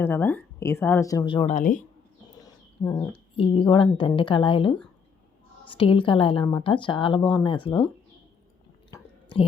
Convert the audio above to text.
కదా, ఈసారి వచ్చినప్పుడు చూడాలి. ఇవి కూడా అంతే అండి, కళాయిలు, స్టీల్ కళాయిలు అనమాట. చాలా బాగున్నాయి అసలు.